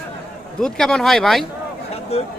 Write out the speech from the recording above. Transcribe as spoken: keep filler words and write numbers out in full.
দুধ কেমন হয় ভাই?